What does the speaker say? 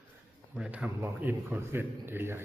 ไว้ทำ walk-in closet ใหญ่ๆ